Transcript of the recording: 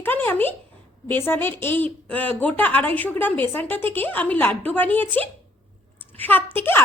এখানে আমি বেসানের এই গোটা 250 গ্রাম বেসানটা থেকে আমি লাড্ডু বানিয়েছি 7 থেকে